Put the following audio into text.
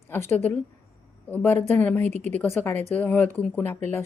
अष्टदल बऱ्याच जणांना माहिती की ते कसं काढायचं. हळद कुंकून आपल्याला.